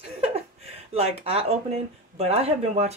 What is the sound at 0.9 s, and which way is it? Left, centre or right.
Speech, right.